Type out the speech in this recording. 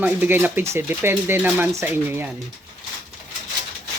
Ibigay na feeds eh. Depende naman sa inyo yan.